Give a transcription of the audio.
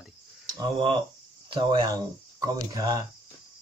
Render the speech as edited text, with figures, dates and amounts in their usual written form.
Obo chawai ang komikha.